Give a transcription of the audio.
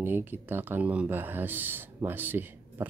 Ini kita akan membahas masih.